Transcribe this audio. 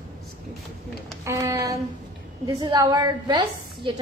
And this is our dress, যেটা।